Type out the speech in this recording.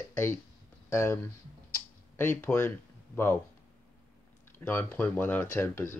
8 point, well, 9.1 out of 10 because